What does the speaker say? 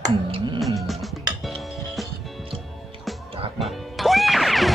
จากมาก